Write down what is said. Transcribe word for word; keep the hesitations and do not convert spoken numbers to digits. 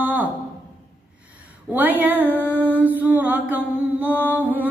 وينصرك الله.